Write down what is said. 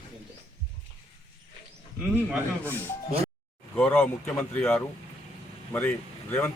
గౌరవ ముఖ్యమంత్రి గారు మరి రేవంత్.